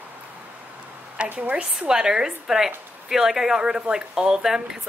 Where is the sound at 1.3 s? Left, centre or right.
Right.